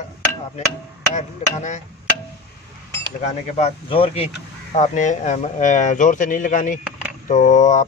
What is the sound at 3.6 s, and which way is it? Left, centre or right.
Speech, left.